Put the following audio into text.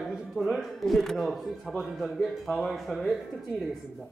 20톤을 음의 변화 없이 잡아준다는 게 바와이 피아노의 특징이 되겠습니다.